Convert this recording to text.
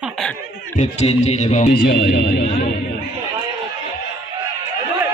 15 এবং বিজয়।